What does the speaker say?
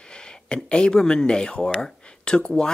And Abram and Nahor took wives.